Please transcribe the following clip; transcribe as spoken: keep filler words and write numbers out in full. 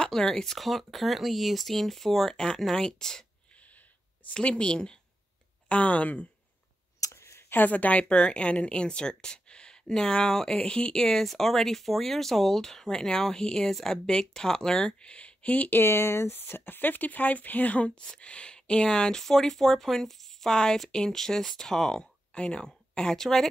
Toddler is currently using for at night sleeping. Um, has a diaper and an insert. Now, he is already four years old. Right now, he is a big toddler. He is fifty-five pounds and forty-four point five inches tall. I know. I had to write it.